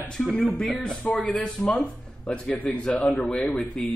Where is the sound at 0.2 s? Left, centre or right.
Centre.